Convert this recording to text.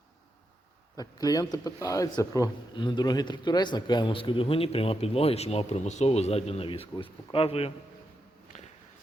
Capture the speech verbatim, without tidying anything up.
Так, клієнти питаються про недорогий тракторець на КМовській двигуні, пряма підлога, і що мав примусову задню навіску. Ось показую.